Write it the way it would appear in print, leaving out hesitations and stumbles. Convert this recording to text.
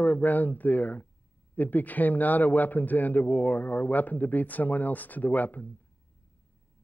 Around there, it became not a weapon to end a war or a weapon to beat someone else to the weapon.